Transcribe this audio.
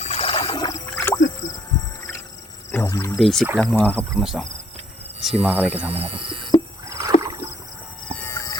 Yung basic lang mga kaparmas, no? Si mga kalay kasama natin.